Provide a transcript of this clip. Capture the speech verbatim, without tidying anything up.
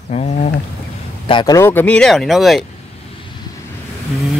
อ๋อ ตากะโลก็มีแล้วนี่เนาะเอ้ย อื